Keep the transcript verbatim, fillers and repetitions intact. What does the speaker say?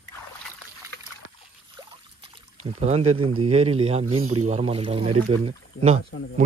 இப்போதான் தெரியுது இந்த ஏரியில ஏன் மீன் பிடிக்க வர மாட்டேன்றாங்க நிறைய பேர்னு. என்ன?